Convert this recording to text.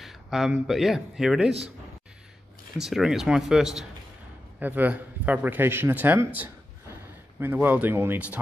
But yeah, here it is. Considering it's my first ever fabrication attempt, I mean, the welding all needs